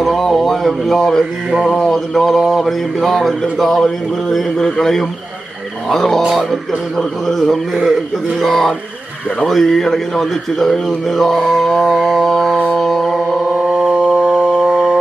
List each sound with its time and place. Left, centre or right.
0.0 s a sound: centre
1.7 s mantra: centre
12.7 s music: centre
13.6 s music: right